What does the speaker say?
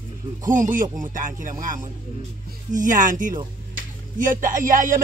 Nkumbu yo kumutangila mwamona. Yandi lo. Yaya.